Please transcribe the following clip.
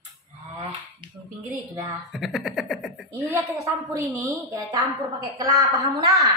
Di pinggir itu dah. Ini dia kita campur ini, kita campur pakai kelapa hamuna.